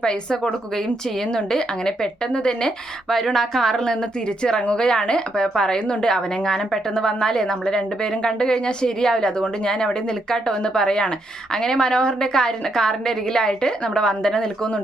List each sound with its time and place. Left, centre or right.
0.0 s a woman's voice: centre
4.7 s a woman's voice: left